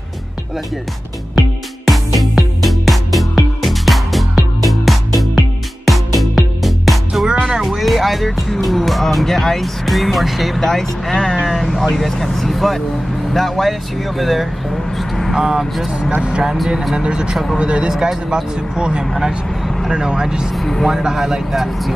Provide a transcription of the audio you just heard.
But let's get it. So we're on our way either to get ice cream or shaved ice, and all you guys can't see, but that white SUV over there just got stranded, and then there's a truck over there. This guy's about to pull him, and I don't know, I just wanted to highlight that.